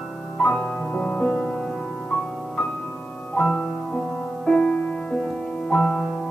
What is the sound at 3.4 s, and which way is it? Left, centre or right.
Music, centre.